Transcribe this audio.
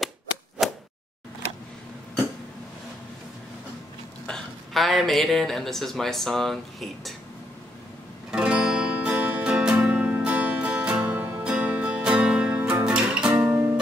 Hi, I'm Aiden, and this is my song, Heat.